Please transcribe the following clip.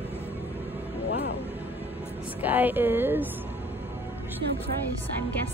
Wow. This guy is, there's no price, I'm guessing.